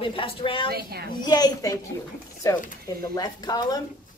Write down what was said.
Been passed around? They have. Yay, thank you. So in the left column,